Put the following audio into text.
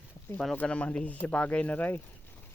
Paano ka naman di si bagay na ray?